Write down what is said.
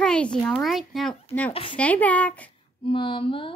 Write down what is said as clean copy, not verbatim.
Crazy, all right? Now, stay back. Mama.